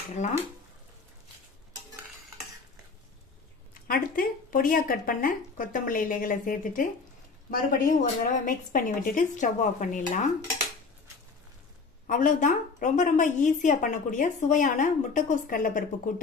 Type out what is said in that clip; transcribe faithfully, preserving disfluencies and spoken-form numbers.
அடுத்து பொடியாக கட் பண்ண கொத்தமல்லி இலைகளை சேர்த்துட்டு மறுபடியும் ஒரு தடவை மிக்ஸ் பண்ணி விட்டுட்டு ஸ்டவ் ஆஃப் பண்ணிடலாம். அவ்வளவுதான், ரொம்ப ரொம்ப ஈஸியாக பண்ணக்கூடிய சுவையான முட்டைக்கோஸ் கடலைப்பருப்பு கூட்டு.